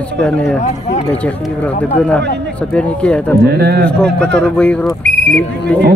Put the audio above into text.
Принципиальные для тех играх Дыгына соперники. Это Плесков, который выиграл.